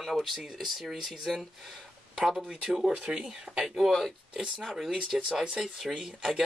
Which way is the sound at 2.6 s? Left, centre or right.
Centre.